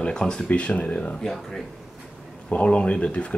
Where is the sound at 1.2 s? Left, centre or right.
Centre.